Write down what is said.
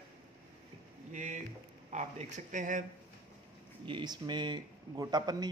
ये आप देख सकते हैं, ये इसमें गोटापन्नी